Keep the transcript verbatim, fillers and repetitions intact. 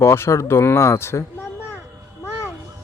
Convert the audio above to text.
বসার দোলনা আছে।